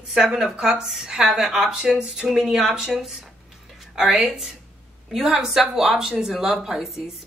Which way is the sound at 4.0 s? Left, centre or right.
Centre.